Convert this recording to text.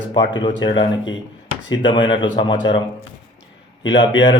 పార్టీలో చేరడానికి సిద్ధమైనట్లు సమాచారం. ఇలా బీఆర్ఎస్.